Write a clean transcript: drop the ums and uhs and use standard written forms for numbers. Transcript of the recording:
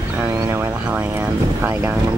I don't even know where the hell I am. I'm probably going.